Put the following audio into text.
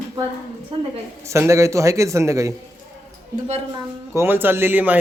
संध्याकाळी. संध्याकाळी तू आहे की संध्याकाळी? दुपारून. कोमल चाललेली.